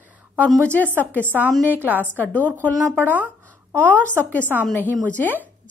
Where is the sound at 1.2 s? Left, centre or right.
Right.